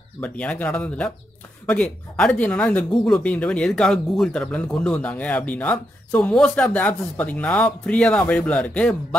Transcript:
But எனக்கு நடந்ததில்லை. Okay, அடுத்து என்னன்னா இந்த கூகுள் அப்படின்ற மாதிரி எதுக்காக கூகுள் தரப்புலேருந்து கொண்டு வந்தாங்க அப்படின்னா, so most of the apps பார்த்தீங்கன்னா ஃப்ரீயாக தான் அவைலபிளாக இருக்குது.